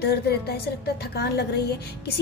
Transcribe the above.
दर्द रहता है, ऐसा लगता है थकान लग रही है, किसी।